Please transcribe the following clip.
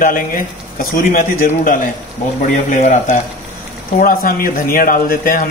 डालेंगे, कसूरी मेथी जरूर डालें, बहुत बढ़िया फ्लेवर आता है। थोड़ा सा हम ये धनिया डाल देते हैं।